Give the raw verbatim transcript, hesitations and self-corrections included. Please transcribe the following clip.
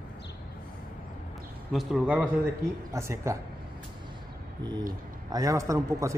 Nuestro lugar va a ser de aquí hacia acá. Y allá va a estar un poco así.